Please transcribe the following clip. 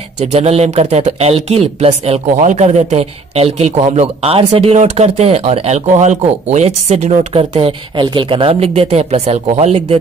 जब general name करते हैं तो alkyl plus alcohol कर देते हैं। एल्किल को हम लोग R से डिनोट करते हैं और अल्कोहल को OH से डिनोट करते हैं। एल्किल का नाम लिख देते हैं प्लस अल्कोहल लिख देते।